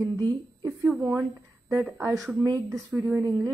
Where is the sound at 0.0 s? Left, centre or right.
Right.